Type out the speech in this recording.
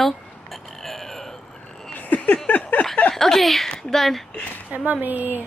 Okay, done. Hi, mommy.